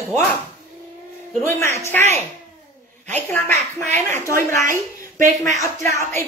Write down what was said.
គ្រាប់ទៅរួយម៉ាក់ឆ្កែហើយខ្លាំងបាក់ខ្មែរណាចុយម្ដាយពេលខ្មែរអត់ច្រាអត់អី។